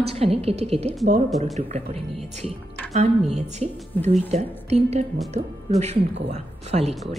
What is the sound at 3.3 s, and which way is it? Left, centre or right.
Speech, right.